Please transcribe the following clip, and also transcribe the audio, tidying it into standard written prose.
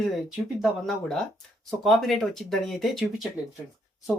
చూపిద్దామన్నా కూడా so copyright వచ్చిద్దని అయితే చూపించట్లేదు ఫ్రెండ్స్. సో.